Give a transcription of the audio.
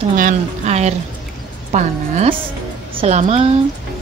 Dengan air panas selama